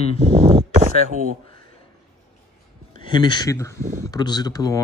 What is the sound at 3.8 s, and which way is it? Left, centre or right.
Speech, right.